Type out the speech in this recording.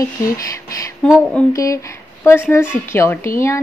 कि वो उनके पर्सनल सिक्योरिटी या।